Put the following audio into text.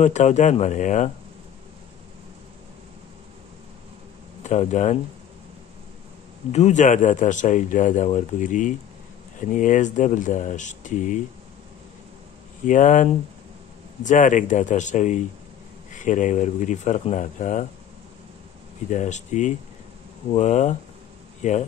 تاودانمان هەیە، تاودان دوو جار داتاشاوی لادان وەربگری، یعنی S double dash T، یان جارێک داتاشاوی خێرای وەربگری فەرق ناکا، V dash T و.